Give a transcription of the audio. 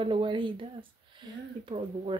What he does. He probably works.